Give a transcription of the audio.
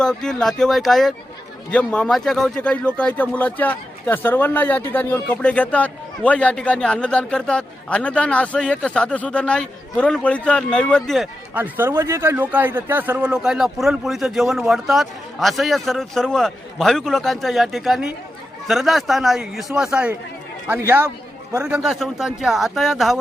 गावातील नातेवाईक आहेत, जे मामाच्या गावचे काही लोक आहेत त्या मुलाच्या, त्या सर्वांना या ठिकाणी येऊन कपडे घेतात व या ठिकाणी अन्नदान करतात. अन्नदान असं एक साधंसुद्धा नाही, पुरणपोळीचं नैवेद्य आणि सर्व जे काही लोक आहेत त्या सर्व लोकांना पुरणपोळीचं जेवण वाढतात. असं या सर्व सर्व भाविक लोकांचं या ठिकाणी श्रद्धास्थान आहे, विश्वास आहे. आणि या परतगंगा संस्थांच्या आता या 10.